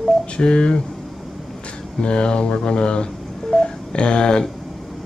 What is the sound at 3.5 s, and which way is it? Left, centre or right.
Telephone dialing, left.